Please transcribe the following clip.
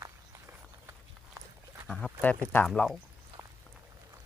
ครับแต้มที่3เรา